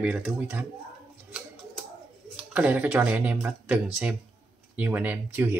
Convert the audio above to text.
Biệt là tướng Quý 8. Có lẽ là cái trò này anh em đã từng xem nhưng mà anh em chưa hiểu.